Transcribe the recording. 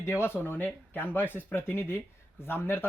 देवा सोनवणे, कॅनबायोसिस प्रतिनिधी, जामनेर.